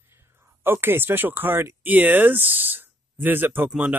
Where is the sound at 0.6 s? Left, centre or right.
Right.